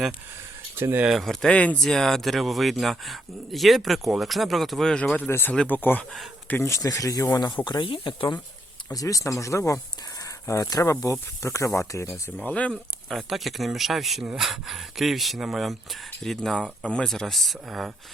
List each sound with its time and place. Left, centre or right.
0.8 s speech: right
1.2 s speech: centre
1.5 s speech: centre
5.5 s speech: left
6.7 s speech: left
7.3 s speech: left
8.9 s speech: left
12.4 s speech: centre
12.7 s speech: centre